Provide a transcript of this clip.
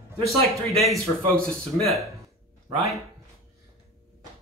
There's like 3 days for folks to submit, right?